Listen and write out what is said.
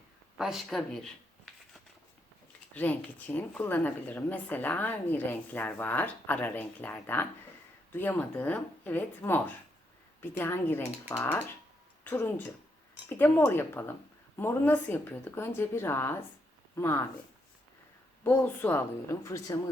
Başka bir renk için kullanabilirim. Mesela hangi renkler var? Ara renklerden. Duyamadım. Evet, mor. Bir de hangi renk var? Turuncu. Bir de mor yapalım. Moru nasıl yapıyorduk? Önce biraz mavi. Bol su alıyorum. Fırçamı